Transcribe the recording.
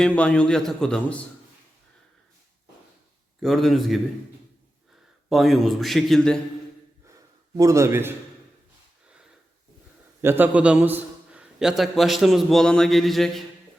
Banyolu yatak odamız. Gördüğünüz gibi banyomuz bu şekilde. Burada bir yatak odamız. Yatak başlığımız bu alana gelecek.